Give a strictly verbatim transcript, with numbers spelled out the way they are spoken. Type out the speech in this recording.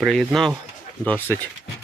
Приєднав, досить.